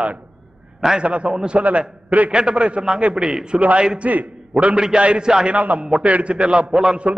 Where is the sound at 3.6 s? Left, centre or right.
Right.